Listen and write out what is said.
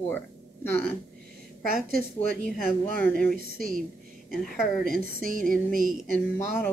4:9. Practice what you have learned and received and heard and seen in me, and model.